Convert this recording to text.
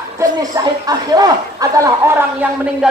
Jenis syahid akhirah adalah orang yang meninggal.